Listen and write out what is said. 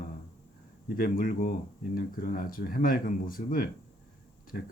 입에 물고 있는 그런 아주 해맑은 모습을.